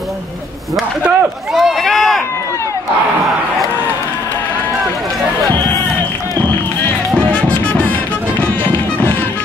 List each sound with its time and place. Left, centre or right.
1.0 s a sound: centre
7.2 s music: centre
8.4 s music: left